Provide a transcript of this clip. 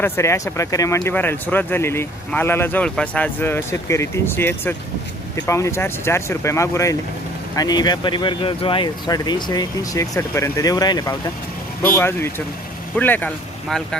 सरासरी अशा प्रकारे मंडी भरायला सुरुवात झालेली. मालाला जवळपास आज शेतकरी 361 ते 375, 400 रुपये मागू राहिले आणि व्यापारी वर्ग जो आहे 350, 361पर्यंत देऊ राहिले पावता. बघू अजून विचारून, कुठला आहे काल माल का?